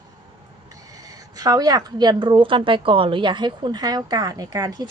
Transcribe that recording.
เขาอยากเรียนรู้กันไปก่อน หรืออยากให้คุณให้โอกาสในการที่